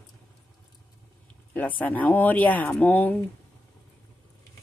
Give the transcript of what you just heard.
La zanahoria, jamón.